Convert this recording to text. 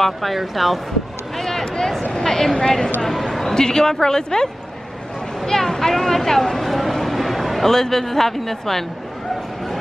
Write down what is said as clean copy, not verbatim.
Off by herself. I got this in red as well. Did you get one for Elizabeth? Yeah, I don't like that one. Elizabeth is having this one.